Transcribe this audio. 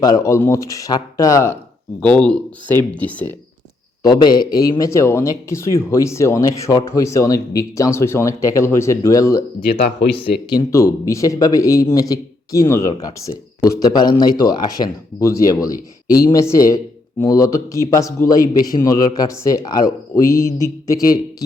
Almost 7টা goal save দিছে। তবে এই ম্যাচে অনেক কিছুই হয়েছে, অনেক শট হয়েছে, অনেক বিগ চান্স হয়েছে, অনেক ট্যাকেল হয়েছে, ডুয়েল জেতা হয়েছে, কিন্তু বিশেষভাবে এই ম্যাচে কি নজর কাটছে বুঝতে পারেন নাই তো? আসেন বুঝিয়ে বলি। এই ম্যাচে মূলত কি পাসগুলাই বেশি নজর কাটছে, আর ওই দিক থেকে কি।